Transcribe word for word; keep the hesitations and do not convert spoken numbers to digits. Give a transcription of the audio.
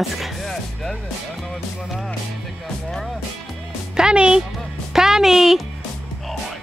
Yeah, she doesn't. I don't know what's going on. You think I'm Laura? Penny! Penny!